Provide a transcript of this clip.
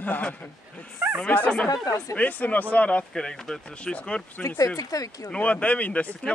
Nu, viss ir no svara atkarīgs, bet šīs kurpes viņas ir Cik tev ir no 90.